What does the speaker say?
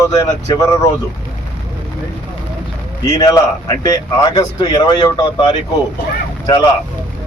రోజైన చివరి రోజు ఈ నెల అంటే ఆగస్టు 21వ తారీఖు చాలా.